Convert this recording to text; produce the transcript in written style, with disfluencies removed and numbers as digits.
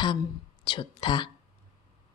참 좋다.